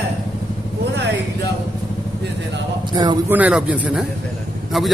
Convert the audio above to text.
9နာရီလောက်ပြင်ဆင်တာပေါ့။ အဲဟုတ်ပြီ9နိုင်လောက်ပြင်ဆင်တယ်နောက်ပြီး။